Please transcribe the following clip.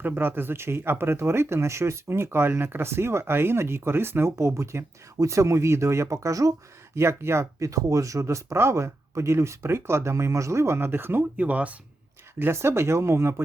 прибрати з очей, а перетворити на щось унікальне, красиве, а іноді й корисне у побуті. У цьому відео я покажу, як я підходжу до справи, поділюсь прикладами і, можливо, надихну і вас. Для себе я умовно.